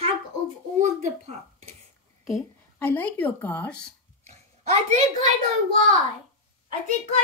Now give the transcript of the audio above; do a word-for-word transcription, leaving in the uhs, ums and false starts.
Pack of all the pups. Okay, I like your cars. I think I know why. I think I.